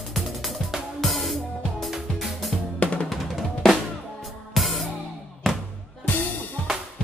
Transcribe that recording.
(no speech)